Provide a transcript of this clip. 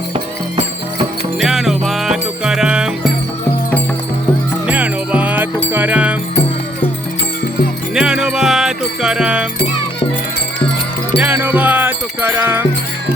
Dnyanoba Tukaram, Dnyanoba Tukaram, Dnyanoba Tukaram, Dnyanoba Tukaram.